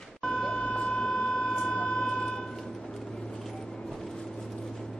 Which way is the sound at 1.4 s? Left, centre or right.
Centre.